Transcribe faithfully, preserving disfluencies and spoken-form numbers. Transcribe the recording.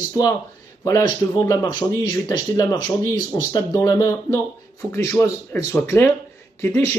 Histoires. Voilà, je te vends de la marchandise, je vais t'acheter de la marchandise, on se tape dans la main. Non, il faut que les choses, elles soient claires.